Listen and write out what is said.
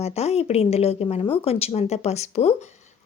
ఇప్పుడు ఇందులోకి మనము కొంచెం అంత పసుపు,